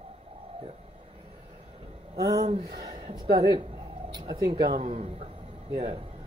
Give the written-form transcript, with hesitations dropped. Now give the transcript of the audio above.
Yeah. That's about it. I think, yeah.